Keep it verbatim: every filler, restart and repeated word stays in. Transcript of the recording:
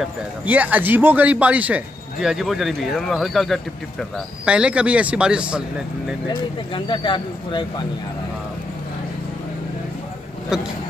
ये अजीबो गरीब बारिश है। जी, अजीबो गरीबी है, हल्का हल्का टिप टिप कर रहा है। पहले कभी ऐसी बारिश? नहीं नहीं नहीं, गंदा टाइप में पूरा ही पानी आ रहा है। तो।